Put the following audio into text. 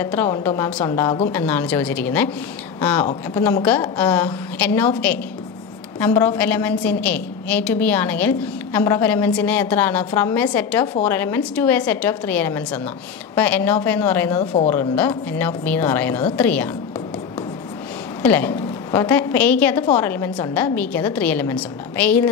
എത്ര on to maps ഉണ്ടാകും എന്നാണ് ചോദിച്ചിരിക്കുന്നത്. ഓക്കെ, അപ്പം നമുക്ക് n of A, number of elements in A, A to B ആണെങ്കിൽ number of elements in A എത്രയാണ്? From a set of four elements to a set of three elements എന്ന്. അപ്പോൾ N of A എന്ന് പറയുന്നത് four ഉണ്ട്, N of B എന്ന് പറയുന്നത് three ആണ്, അല്ലേ? അപ്പോൾ എയ്ക്കകത്ത് ഫോർ എലമെൻറ്റ്സ് ഉണ്ട്, ബിക്കകത്ത് ത്രീ എലമെൻറ്റ്സ് ഉണ്ട്. അപ്പോൾ എയിൽ